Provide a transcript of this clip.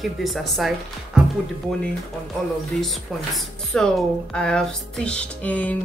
Keep this aside and put the boning on all of these points. So I have stitched in.